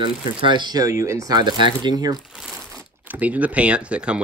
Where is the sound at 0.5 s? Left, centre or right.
Right.